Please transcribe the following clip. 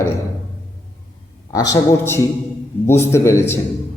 আশা করছি বুঝতে পেরেছেন।